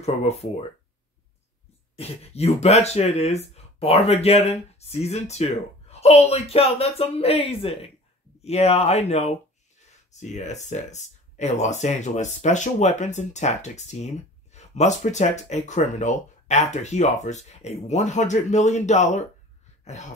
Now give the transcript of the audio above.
Promo 4. You betcha it is. Barmageddon Season 2. Holy cow, that's amazing! Yeah, I know. See, it says, a Los Angeles Special Weapons and Tactics team must protect a criminal after he offers a $100 million.